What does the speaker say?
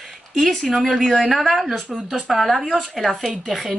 Y si no me olvido de nada, los productos para labios, el aceite.